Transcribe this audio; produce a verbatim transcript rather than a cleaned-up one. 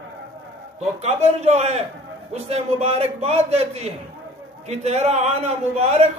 तो कब्र जो है उसे मुबारकबाद देती है कि तेरा आना मुबारक।